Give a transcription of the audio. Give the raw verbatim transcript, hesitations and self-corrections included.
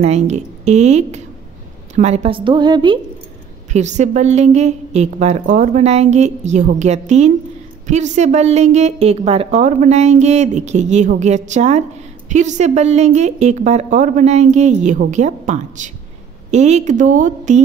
बनाएंगे। एक, हमारे पास दो है अभी, फिर से बल लेंगे, एक बार और बनाएंगे, ये हो गया तीन। फिर से बल लेंगे, एक बार और बनाएंगे, देखिए ये हो गया चार। फिर से बल लेंगे, एक बार और बनाएंगे, ये हो गया पाँच। एक दो तीन।